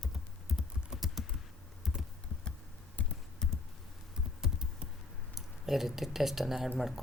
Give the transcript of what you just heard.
ಈ ರೀತಿ ಟೆಸ್ಟನ್ನು ಆ್ಯಡ್ ಮಾಡ್ಕೊ.